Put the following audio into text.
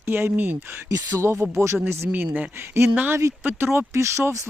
і амінь. І Слово Боже незмінне. І навіть Петро пішов.